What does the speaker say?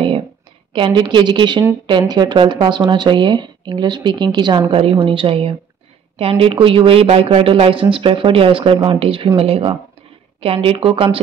Candidate की education 10th या 12th पास होना चाहिए। इंग्लिश स्पीकिंग की जानकारी होनी चाहिए। कैंडिडेट को UAE bike rider licence preferred या इसका एडवांटेज भी मिलेगा। कैंडिडेट को कम से